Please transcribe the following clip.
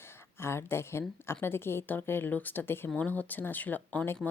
আর দেখেন, আপনাদেরকে এই তরকারির লুকসটা দেখে মনে হচ্ছে না আসলে অনেক।